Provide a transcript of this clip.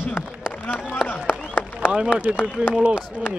Până acum, da. Hai mă, că e pe primul loc, spune.